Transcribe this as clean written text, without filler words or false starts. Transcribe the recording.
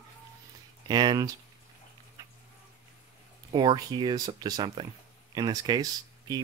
And or he is up to something. In this case, he